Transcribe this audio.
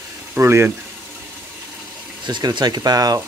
Brilliant. So it's going to take about